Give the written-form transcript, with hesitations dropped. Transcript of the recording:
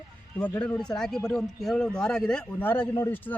ಇವಾಗ ಗಿಡ ನೋಡಿ ಸರ್, ಹಾಕಿ ಬರೀ ಒಂದು ಕೇವಲ ಒಂದು ವಾರ ಆಗಿದೆ. ಒಂದು ವಾರ ಆಗಿ ನೋಡಿ ಇಷ್ಟು.